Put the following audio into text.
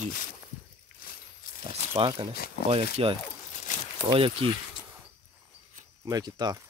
Das pacas, né? Olha aqui, olha. Olha aqui. Como é que tá.